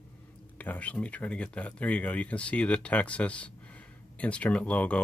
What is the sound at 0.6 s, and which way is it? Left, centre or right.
Speech, centre.